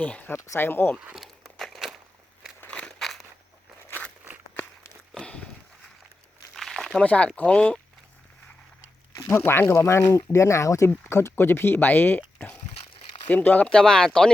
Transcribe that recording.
นี่ครับใส่อ้อม ธรรมชาติของ ผักหวานก็ประมาณเดือนหน้าเขาก็จะผลิใบ เต็มตัวครับแต่ว่าตอนนี้